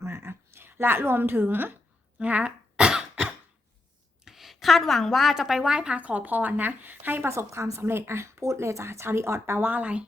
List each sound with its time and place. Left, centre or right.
0.0 s a sound: right
2.1 s cough: centre
4.3 s a woman's voice: centre; by 7.3 s right
7.3 s a woman's voice: right; by 10.1 s centre